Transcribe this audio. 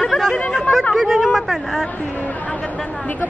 Ba't ganyan yung mata natin? Ang ganda na. Hindi ko.